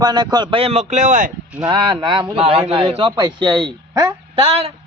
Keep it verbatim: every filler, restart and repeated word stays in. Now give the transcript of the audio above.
ખોલ ભાઈ મોકલ્યો હોય. ના ના, હું તો લઈને આવ્યો. મારા જોડે ચો પૈસા આઈ? હે? તાણ.